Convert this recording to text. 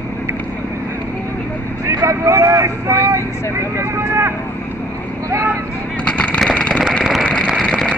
Probably be the same.